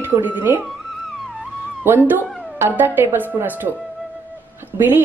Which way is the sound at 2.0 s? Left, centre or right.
Right.